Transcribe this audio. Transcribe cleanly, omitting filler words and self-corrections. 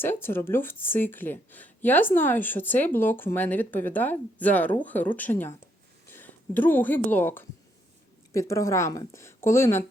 Все це роблю в циклі. Я знаю, що цей блок в мене відповідає за рухи рученят. Другий блок підпрограми, коли.